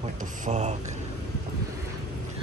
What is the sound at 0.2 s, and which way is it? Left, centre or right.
Speech, centre.